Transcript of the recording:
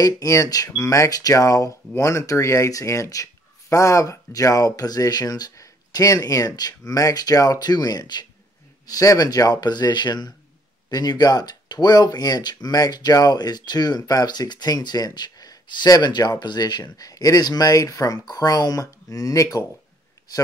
8-inch max jaw, 1 3/8 inch, 5 jaw positions, 10-inch max jaw, 2-inch, 7 jaw position. Then you've got 12-inch max jaw is 2 5/16 inch, 7 jaw position. It is made from chrome nickel. So